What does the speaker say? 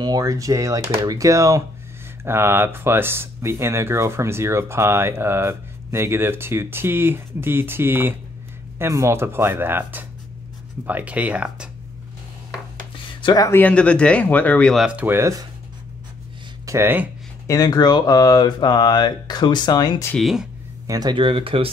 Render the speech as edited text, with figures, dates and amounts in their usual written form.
More j, like there we go, plus the integral from 0 pi of negative 2t dt, and multiply that by k hat. So at the end of the day, what are we left with? Okay, integral of cosine t, antiderivative.